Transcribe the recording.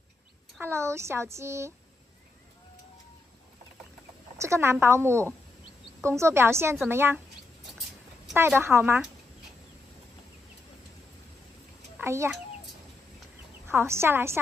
Hello，小鸡，这个男保姆工作表现怎么样？带的好吗？哎呀，好，下来下。